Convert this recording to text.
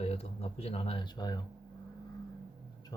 얘도 나쁘진 않아요. 좋아요.